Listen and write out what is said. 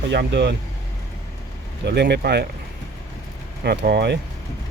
พยายามเดิน เดี๋ยวเร่งไม่ไป ถอย